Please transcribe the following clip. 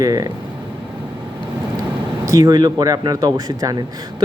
কি হইলো পরে আপনারা তো অবশ্যই জানেন। তো।